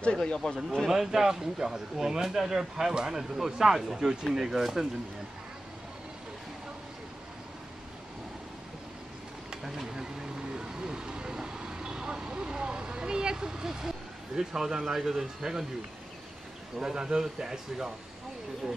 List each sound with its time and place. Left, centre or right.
0.0 s speech: left
0.8 s speech: centre
9.5 s a sound: centre
16.7 s speech: centre